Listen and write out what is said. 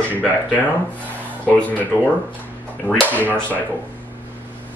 Pushing back down, closing the door, and repeating our cycle.